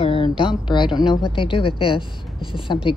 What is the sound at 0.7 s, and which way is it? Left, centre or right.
Speech, centre.